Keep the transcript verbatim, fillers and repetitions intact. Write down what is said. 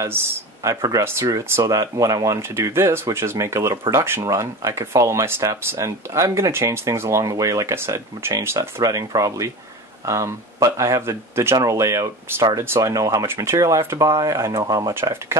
As I progressed through it, so that when I wanted to do this, which is make a little production run, I could follow my steps, and I'm gonna change things along the way. Like I said, we'll change that threading probably. Um, but I have the, the general layout started, so I know how much material I have to buy, I know how much I have to cut.